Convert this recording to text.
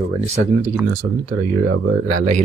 हो भने सकिनु त किन नसक्ने, तर यो अब हाल्दाखेरि।